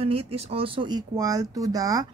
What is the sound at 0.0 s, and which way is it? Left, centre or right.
Speech, right.